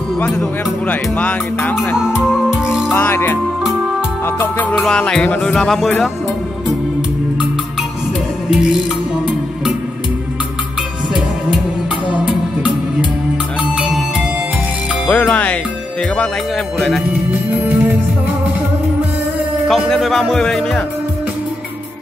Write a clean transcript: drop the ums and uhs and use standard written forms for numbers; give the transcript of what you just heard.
Các bác sử dụng em củ đẩy 3008 này, 32 tiền, cộng thêm một đôi loa này và đôi loa 30 nữa. Đấy. Với đôi loa này thì các bác đánh em củ đẩy này, cộng thêm đôi 30 vào đây nhá.